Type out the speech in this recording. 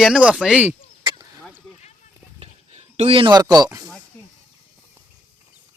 ఎన్ని వస్తాయి? 2 in work.